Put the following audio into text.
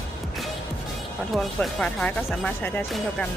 Control เปิดฝาท้ายก็สามารถใช้ได้เช่นเดียวกัน